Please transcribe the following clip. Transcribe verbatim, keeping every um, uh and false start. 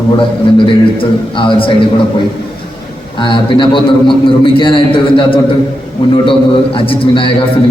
കൂടെ ഇതിന്റെ ഒരു എഴുത്ത് ആ ഒരു സൈഡിൽ കൂടെ പോയി. ആ, പിന്നെ അപ്പോൾ നിർമ്മ നിർമ്മിക്കാനായിട്ട് ഇതിന്റെ അകത്തോട്ട് മുന്നോട്ട് വന്നത് അജിത് വിനായക ഫിലിം.